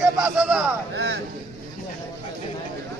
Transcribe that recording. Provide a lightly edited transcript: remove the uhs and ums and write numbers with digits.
5000।